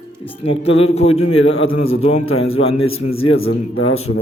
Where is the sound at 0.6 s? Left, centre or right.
Left.